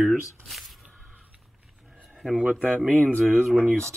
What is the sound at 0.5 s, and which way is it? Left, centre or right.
Squish, centre.